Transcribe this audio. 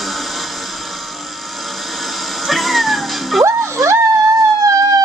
Woohoo!